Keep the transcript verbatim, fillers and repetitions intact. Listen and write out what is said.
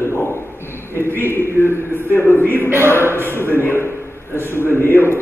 Nom, et puis il le fait revivre un souvenir, un souvenir.